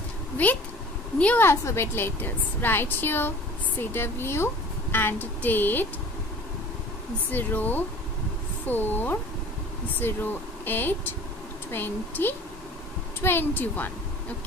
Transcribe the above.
With new alphabet letters. Write here CW and date 04/08/2021. Okay.